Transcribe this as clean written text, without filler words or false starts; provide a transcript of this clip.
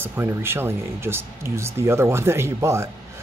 The point of reshelling it? You just use the other one that you bought.